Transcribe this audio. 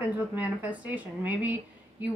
With manifestation. Maybe you